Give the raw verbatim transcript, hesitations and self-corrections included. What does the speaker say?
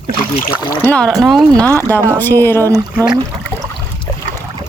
Na, no, na, damo si Ron Ron.